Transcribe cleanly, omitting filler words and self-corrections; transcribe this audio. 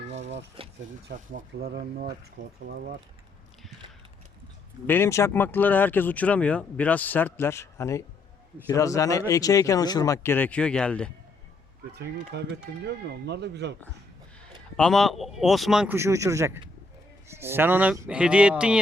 Var. Senin çakmaklıların var, çikolatalar var. Benim çakmaklıları herkes uçuramıyor. Biraz sertler. Hani biraz İşte ben de yani ekeyken kaybettim işte, değil mi? uçurmak gerekiyor geldi. Geçen gün kaybettim diyorum ya, onlar da güzel kuş. Ama Osman kuşu uçuracak. Sen ona hediye ettin ya.